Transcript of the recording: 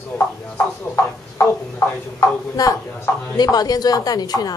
那林宝天尊要带你去哪？